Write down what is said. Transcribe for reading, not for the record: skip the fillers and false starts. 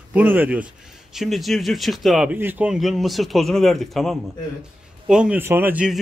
Bunu veriyoruz. Şimdi civciv çıktı abi. İlk 10 gün mısır tozunu verdik, tamam mı? Evet. 10 gün sonra civciv